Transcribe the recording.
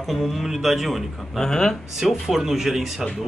Como uma unidade única, né? Se eu for no gerenciador,